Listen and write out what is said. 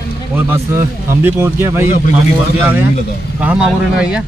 और बस हम भी पहुंच गए भाई, मामू और भी आ गए हैं। कहाँ मामू ने लगाई है?